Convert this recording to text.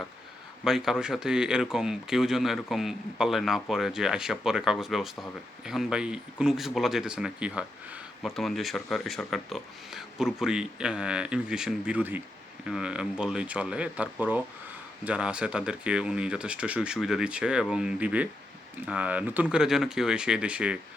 ভাই, কারোর সাথে এরকম কেউ যেন এরকম পাল্লায় না পড়ে যে আইসা পরে কাগজ ব্যবস্থা হবে। এখন ভাই কোনো কিছু বলা যাইতেছে না কি হয়। বর্তমান যে সরকার, এই সরকার তো পুরোপুরি ইমিগ্রেশন বিরোধী বললেই চলে। তারপরও যারা আছে তাদেরকে উনি যথেষ্ট সুযোগ সুবিধা দিচ্ছে এবং দিবে। নতুন করে যেন কেউ এসে এদেশে।